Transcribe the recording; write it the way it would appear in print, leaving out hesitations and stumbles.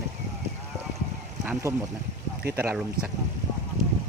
น้ำท่วมหมดนะที่ตลาดลมสัก